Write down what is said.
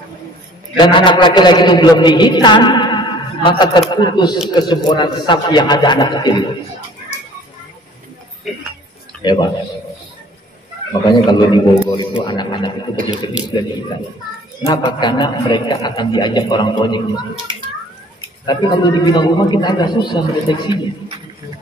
Dan anak laki-laki itu belum dihitan, maka terputus kesempurnaan saf yang ada anak kecil itu. Ya Pak. Makanya kalau di Bogor itu anak-anak itu kecil-kecil sudah dihitan. Kenapa? Karena mereka akan diajak orang tuanya ke masjid. Tapi kalau di bidang rumah kita agak susah mendeteksinya.